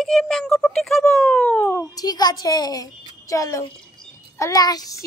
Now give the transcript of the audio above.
গিয়ে ম্যাঙ্গো ফুটি খাবো। ঠিক আছে, চলো তাহলে আসছি।